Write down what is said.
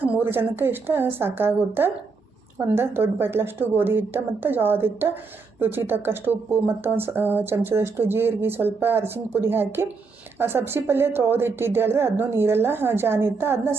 3 ಜನಕ್ಕೆ ಇಷ್ಟ ಸಾಕಾಗುತ್ತೆ. ಒಂದು ದೊಡ್ಡ ಬಟ್ಲಷ್ಟು ಗೋಧಿ ಹಿಟ್ಟು ಮತ್ತು ಜೋಳದ ಹಿಟ್ಟು, ರುಚಿಗೆ ತಕ್ಕಷ್ಟು ಉಪ್ಪು ಮತ್ತು ಒಂದು ಚಮಚದಷ್ಟು ಜೀರಿಗೆ, ಸ್ವಲ್ಪ ಅರಿಶಿನ ಪುಡಿ ಹಾಕಿ ಸಬ್ಸಿ ಪಲ್ಯ ತೊಳೆದಿಟ್ಟಿದ್ದೆ ಅಲ್ರಿ, ಅದನ್ನು ನೀರೆಲ್ಲ ಜಾನಿತ್ತು. ಅದನ್ನ.